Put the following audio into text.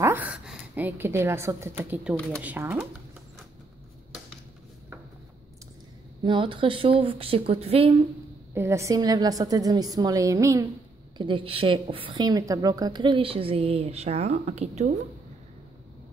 כדי לעשות את הכיתוב ישר. מאוד חשוב כשכותבים לשים לב לעשות את זה משמאל לימין, כדי כשהופכים את הבלוק האקרילי שזה יהיה ישר, הכיתוב.